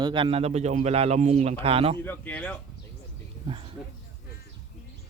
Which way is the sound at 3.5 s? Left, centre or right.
Right.